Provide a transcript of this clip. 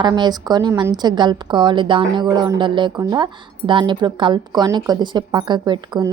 కారం వేసుకొని మంచిగా కలుపుకోవాలి. దాన్ని కూడా ఉండలు లేకుండా దాన్ని ఇప్పుడు కలుపుకొని కొద్దిసేపు పక్కకు పెట్టుకుందాం.